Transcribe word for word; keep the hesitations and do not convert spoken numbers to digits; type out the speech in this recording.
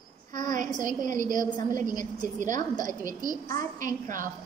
Hai, Assalamualaikum Young Leader. Bersama lagi dengan Teacher Zira untuk aktiviti Art and Craft.